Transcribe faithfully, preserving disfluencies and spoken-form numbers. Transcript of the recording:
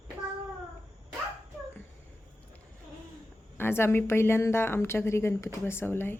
आज आम्ही पहिल्यांदा आमच्या घरी गणपती बसवला आहे.